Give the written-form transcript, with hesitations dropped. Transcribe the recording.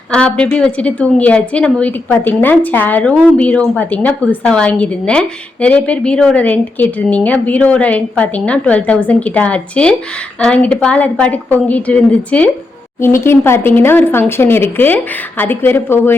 அப்படி இப்படி வச்சுட்டு தூங்கியாச்சு. நம்ம வீட்டுக்கு பார்த்தீங்கன்னா சேரும் பீரோவும் பார்த்தீங்கன்னா புதுசாக வாங்கியிருந்தேன். நிறைய பேர் பீரோவோட ரெண்ட் கேட்டிருந்தீங்க. பீரோவோட ரெண்ட் பார்த்தீங்கன்னா 12,000 கிட்ட ஆச்சு. இங்கிட்டு பால் அது பாட்டுக்கு பொங்கிட்டு இருந்துச்சு. இன்றைக்கின்னு பார்த்தீங்கன்னா ஒரு ஃபங்க்ஷன் இருக்குது, அதுக்கு வேறு போக.